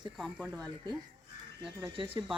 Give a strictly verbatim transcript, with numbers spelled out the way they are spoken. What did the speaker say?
Compound వాళ్ళకి. ఇక్కడ వచ్చేసి.